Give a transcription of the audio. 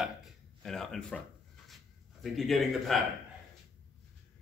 Back and out in front. I think you're getting the pattern.